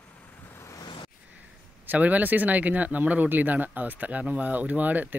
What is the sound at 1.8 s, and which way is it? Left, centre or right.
Speech, right.